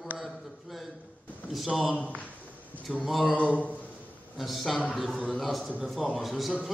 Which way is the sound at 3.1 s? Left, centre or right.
Centre.